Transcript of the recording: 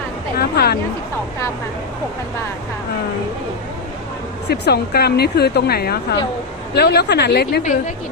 แต่ 5,000 12 กรัมอ่ะ6,000 บาทค่ะ 12 กรัมนี่คือตรงไหนอะคะ เดี๋ยว แล้วขนาดเล็กนี่คือ ไปเรื่อยกี่